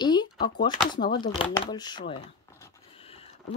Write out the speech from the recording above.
И окошко снова довольно большое.